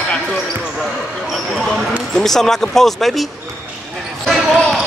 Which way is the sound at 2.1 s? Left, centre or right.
Centre.